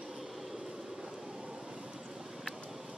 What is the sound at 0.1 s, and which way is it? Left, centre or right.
Vehicle, centre.